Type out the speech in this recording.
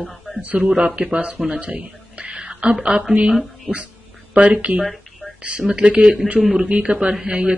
ज़रूर आपके पास होना चाहिए। अब आपने उस पर की, मतलब कि जो मुर्गी का पर है या।